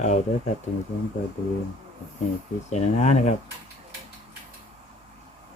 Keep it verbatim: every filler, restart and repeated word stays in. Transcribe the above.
เอาเด้อครับท่านผู้ชมก็ดูให้พิจารณานะครับ